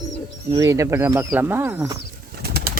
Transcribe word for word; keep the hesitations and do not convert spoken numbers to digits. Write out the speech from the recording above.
என்ன பண்ணுற பார்க்கலாமா?